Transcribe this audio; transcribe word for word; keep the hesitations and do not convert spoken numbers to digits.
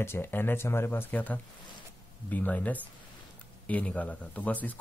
है, N H हमारे पास क्या था, बी माइनस ए निकाला था, तो बस इसको।